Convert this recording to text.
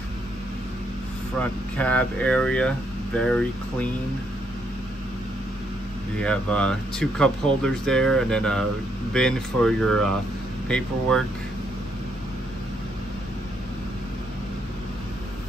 Front cab area, very clean. You have two cup holders there and then a bin for your paperwork.